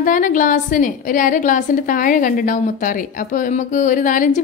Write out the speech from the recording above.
സാധാരണ ഗ്ലാസ്സിന് ഒരു അര ഗ്ലാസിന്റെ താഴെ കണ്ടിട്ടുണ്ടാവും മുത്താറി. അപ്പോൾ നമുക്ക് ഒരു 4-5